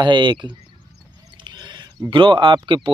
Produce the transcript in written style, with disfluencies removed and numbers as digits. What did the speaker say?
है एक ग्रो आपके।